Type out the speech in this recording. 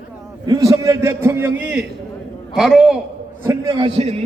윤석열 대통령이 바로 설명하신.